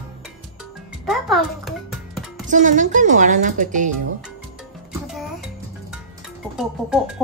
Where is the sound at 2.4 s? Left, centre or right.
Right.